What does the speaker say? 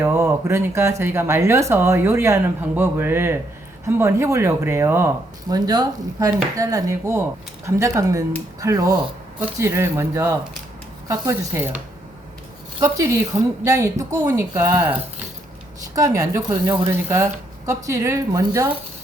그러니까 저희가 말려서 요리하는 방법을 한번 해보려고 그래요. 먼저 이파리를 잘라내고 감자 깎는 칼로 껍질을 먼저 깎아주세요. 껍질이 굉장히 두꺼우니까 식감이 안 좋거든요. 그러니까 껍질을 먼저